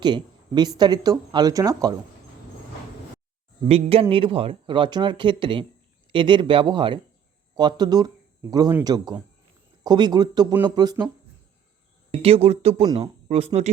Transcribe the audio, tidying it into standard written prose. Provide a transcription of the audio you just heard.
বিস্তারিত আলোচনা করো। বিজ্ঞান নির্ভর রচনার ক্ষেত্রে এদের ব্যবহার কতদূর গ্রহণযোগ্য? খুবই গুরুত্বপূর্ণ প্রশ্ন। দ্বিতীয় গুরুত্বপূর্ণ প্রশ্নটি।